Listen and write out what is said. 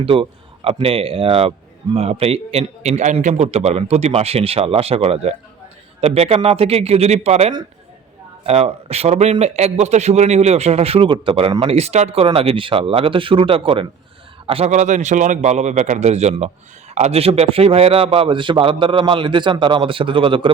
কিন্তু আপনি আপনি ইনকাম করতে পারবেন প্রতি মাসে ইনশাআল্লাহ, আশা করা যায়। তা বেকার না থেকে কেউ যদি পারেন সর্বনিম্ন এক বস্তা সুপারি নিয়ে হলে ব্যবসাটা শুরু করতে পারেন, মানে স্টার্ট করেন আগে ইনশাআল্লাহ, আগে তো শুরুটা করেন, আশা করা যায় ইনশাআল্লাহ অনেক ভালো হবে বেকারদের জন্য। আর যেসব ব্যবসায়ী ভাইয়েরা বা যেসব আড়তদাররা মাল নিতে চান তারা আমাদের সাথে যোগাযোগ করে।